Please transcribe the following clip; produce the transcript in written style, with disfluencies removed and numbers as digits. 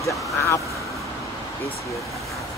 De aap is hier. De aap.